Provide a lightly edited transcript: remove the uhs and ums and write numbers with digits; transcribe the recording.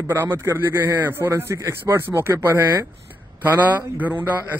बरामद कर लिए गए हैं। फोरेंसिक एक्सपर्ट्स मौके पर हैं। थाना घरोंडा।